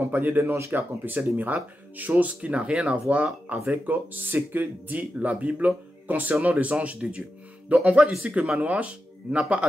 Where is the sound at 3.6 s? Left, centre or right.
Right.